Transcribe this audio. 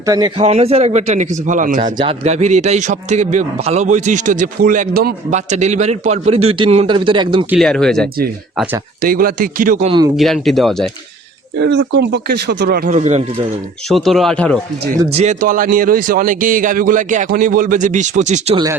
টানিয়ে খাওয়ানো হয়েছে আর একবার টানিয়ে কিছু ফালানো হয়েছে। আচ্ছা, জাত গাভীর এটাই সব থেকে ভালো বৈশিষ্ট্য যে ফুল একদম বাচ্চা ডেলিভারির পরপরই 2-3 ঘন্টার ভিতরে একদম ক্লিয়ার হয়ে যায়। জি। আচ্ছা, তো এইগুলা থেকে কিরকম গ্যারান্টি দেওয়া যায়? এটা তো কমপক্ষে 17-18 গ্যারান্টি দেওয়া যাবে। 17-18। জি। কিন্তু যে তলা নিয়ে রয়েছে, অনেকেই এই গাভীগুলাকে এখনই বলবে যে 20-25 চলে।